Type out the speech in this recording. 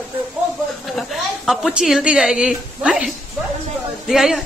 अब पुच्छी हिलती जाएगी। दिखाइए।